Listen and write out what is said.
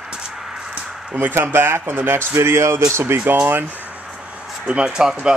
When we come back on the next video, this will be gone. We might talk about